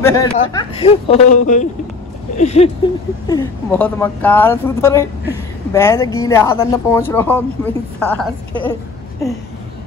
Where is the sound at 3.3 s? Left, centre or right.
Centre.